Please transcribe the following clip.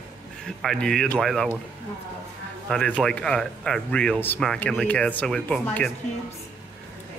I knew you'd like that one. That is like a real smack in the kisser with pumpkin. Cubes.